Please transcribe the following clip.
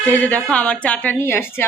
তো এই যে দেখো আমার চাটা নিয়ে আসছে।